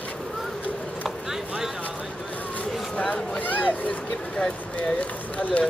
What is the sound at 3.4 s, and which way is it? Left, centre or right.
Chatter, left.